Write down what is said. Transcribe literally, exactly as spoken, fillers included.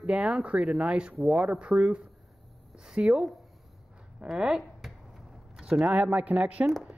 Down, create a nice waterproof seal. All right, so now I have my connection.